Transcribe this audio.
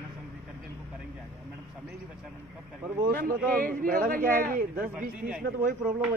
करके इनको करेंगे आगे। मैडम, समय नहीं बचा मैडम, कब करेंगे? पर वो उसमें तो मैडम क्या है कि 10, 20, 30 में तो वही प्रॉब्लम।